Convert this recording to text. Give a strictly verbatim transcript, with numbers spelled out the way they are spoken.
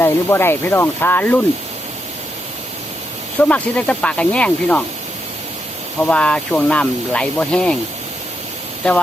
ได้หรือบ่ได้พี่น้องทารุ่น ส่วนมากสิได้แต่ปากกันแย่งพี่น้อง เพราะว่าช่วงน้ำไหลบ่แห้ง แต่ว่า